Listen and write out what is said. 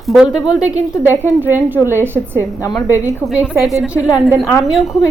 বলতে বলতে কিন্তু দেখেন ট্রেন চলে এসেছে। আমার বেবি খুবই এক্সাইটেড ছিল অ্যান্ড then আমিও খুব।